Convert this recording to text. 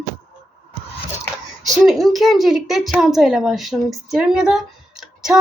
Şimdi ilk öncelikle çantayla başlamak istiyorum ya da